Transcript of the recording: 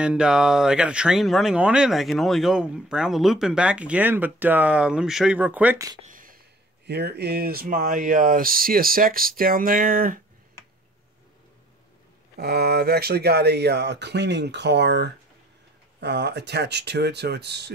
And I got a train running on it. I can only go around the loop and back again, but let me show you real quick. Here is my CSX down there. I've actually got a cleaning car attached to it, so it's